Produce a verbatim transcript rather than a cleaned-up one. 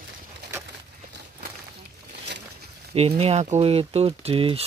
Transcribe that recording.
Ini aku itu di.